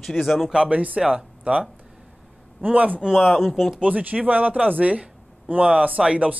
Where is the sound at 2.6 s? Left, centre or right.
Right.